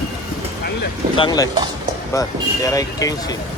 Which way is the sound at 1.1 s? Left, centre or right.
Centre.